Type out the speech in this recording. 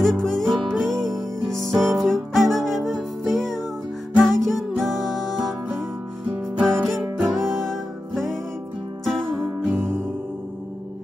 Pretty, pretty please, if you ever, ever feel like you're nothing, fucking perfect to me.